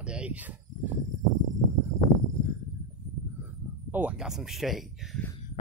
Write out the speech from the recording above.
Days. Oh, I got some shade.